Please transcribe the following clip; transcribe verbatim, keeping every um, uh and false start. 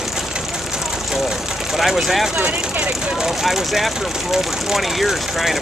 So, but I was after, well, I was after him for over twenty years trying to.